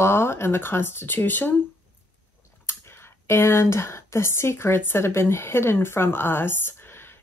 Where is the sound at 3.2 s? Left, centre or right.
Left.